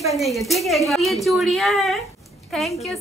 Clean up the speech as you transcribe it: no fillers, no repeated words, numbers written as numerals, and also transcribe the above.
पहनेंगे, ठीक है। ये चूड़ियाँ हैं। Thank you.